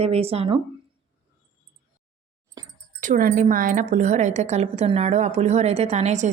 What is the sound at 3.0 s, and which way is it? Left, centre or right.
A woman's voice, right.